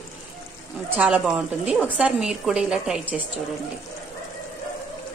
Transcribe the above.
చాలా బాగుంటుంది. ఒకసారి మీరు కూడా ఇలా ట్రై చేసి చూడండి.